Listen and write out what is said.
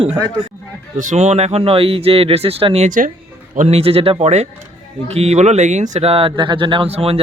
তো সুমন এখন ওই যে ড্রেসেসটা নিয়েছে, ওর নিচে যেটা পরে কি বলো লেগিংস, সেটা দেখার জন্য এখন সুমন।